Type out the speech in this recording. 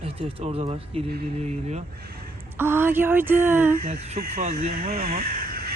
Evet, oradalar. Geliyor geliyor geliyor. Aa, gördüm. Gerçi çok fazla yem var ama.